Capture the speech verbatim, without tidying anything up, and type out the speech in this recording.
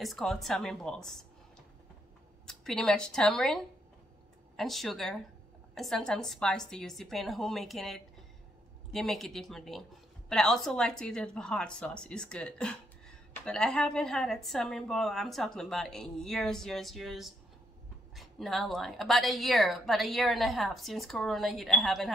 It's called tamarind balls. Pretty much tamarind and sugar, and sometimes spice to use, depending on who making it. They make it differently. But I also like to eat it with hot sauce. It's good. But I haven't had a tamarind ball, I'm talking about, in years, years, years. Not lying. About a year, about a year and a half since Corona hit, I haven't had.